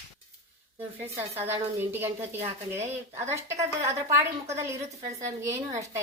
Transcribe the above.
ನೋಡಿ ಫ್ರೆಂಡ್ಸ್, ನಾನು ಸಾಧಾರಣ ಒಂದು 8 ಗಂಟೆ ಹೊತ್ತಿಗೆ ಹಾಕೊಂಡಿದ್ದೆ. ಅದರಷ್ಟಕ್ಕೆ ಅದರ ಪಾಡಿ ಮುಖದಲ್ಲಿ ಇರುತ್ತೆ ಫ್ರೆಂಡ್ಸ್, ನಮ್ಗೆ ಏನೂ ನಷ್ಟ.